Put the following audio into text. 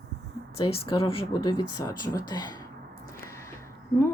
Цей скоро вже буду відсаджувати. Ну,